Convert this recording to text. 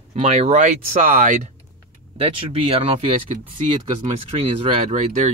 My right side, that should be, I don't know if you guys could see it because my screen is red right there.